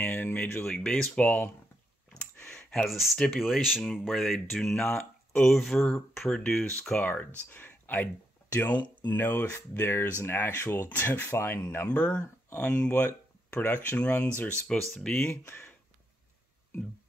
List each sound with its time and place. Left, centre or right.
0.0 s a sound: left
0.7 s speech: centre
2.1 s clicking: centre
3.3 s speech: centre
7.1 s speech: left
12.9 s speech: left
13.9 s speech: centre
14.7 s speech: centre
15.1 s speech: left